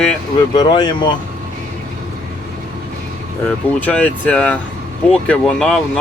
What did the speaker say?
Ми вибираємо, получається, поки вона в